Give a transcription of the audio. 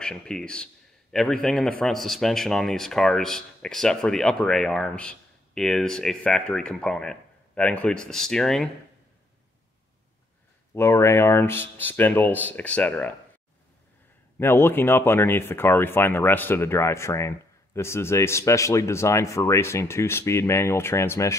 Piece. Everything in the front suspension on these cars, except for the upper A-arms, is a factory component. That includes the steering, lower A-arms, spindles, etc. Now looking up underneath the car, we find the rest of the drivetrain. This is a specially designed for racing two-speed manual transmission.